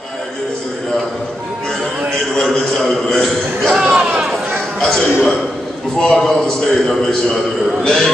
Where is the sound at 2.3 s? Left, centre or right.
Centre.